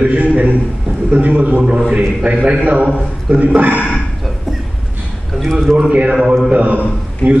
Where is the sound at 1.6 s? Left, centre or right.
Right.